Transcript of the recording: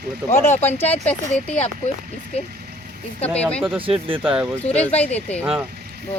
वो तो और पंचायत पैसे देती है आपको इसका पेमेंट? नहीं, हमको तो सेठ देता है वो। सुरेश भाई देते हैं? हाँ।